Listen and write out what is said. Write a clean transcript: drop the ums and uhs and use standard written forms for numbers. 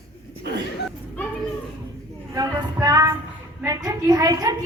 नमस्कार, मैं थकी हाई थकी।